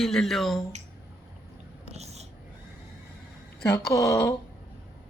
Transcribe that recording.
ഇല്ലല്ലോ. ചാക്കോ.